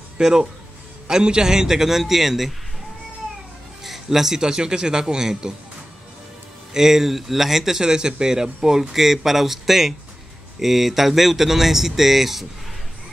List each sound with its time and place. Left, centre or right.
0.2 s speech: centre
3.8 s speech: centre
6.7 s speech: centre